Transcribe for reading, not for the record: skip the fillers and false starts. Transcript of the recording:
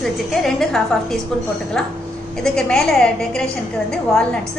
வச்சுருக்கேன். ரெண்டு half half teaspoon போட்டுக்கலாம். இதுக்கு மேலே டெக்கரேஷனுக்கு வந்து வால்நட்ஸு.